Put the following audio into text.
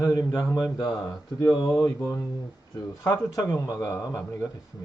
인사드립니다. 한마입니다. 드디어 이번 주 4주차 경마가 마무리가 됐습니다.